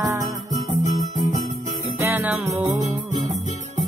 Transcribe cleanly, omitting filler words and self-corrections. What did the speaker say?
Eterno amor.